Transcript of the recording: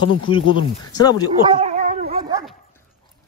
Kalın kuyruk olur mu? Sen buraya otur.